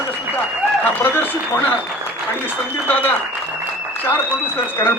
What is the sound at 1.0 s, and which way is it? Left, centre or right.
Speech, left.